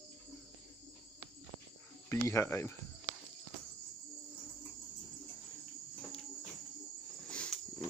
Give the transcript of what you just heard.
Beehive.